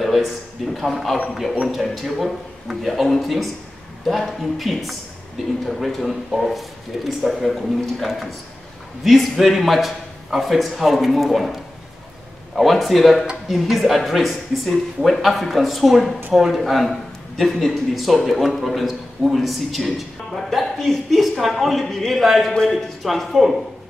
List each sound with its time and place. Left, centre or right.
0.0 s a sound: centre
0.7 s a man's voice: centre
12.5 s a man's voice: centre